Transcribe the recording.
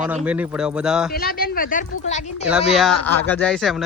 મેં નહીં પડ્યો બધા. પેલા બેન વધારે ભૂખ લાગી ને. પેલા બે આગળ જાય છે એમને.